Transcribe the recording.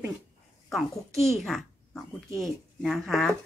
เป็นกล่องคุกกี้ค่ะ กล่องคุกกี้นะคะ